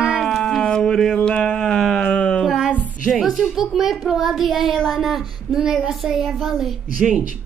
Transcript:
Aurelão. Quase. Gente. Se fosse um pouco mais pro lado, ia relar no negócio aí, ia valer. Gente,